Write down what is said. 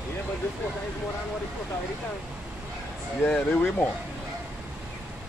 Yeah, but this water is more than what is water every time. Yeah, they way more.